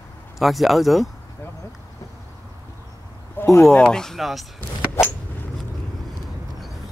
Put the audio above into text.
Raakt die auto? Nee, wacht even. Oh, Oeh. Links ernaast.